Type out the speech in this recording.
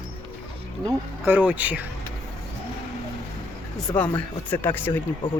Ну, коротше, з вами оце так сьогодні погуляли.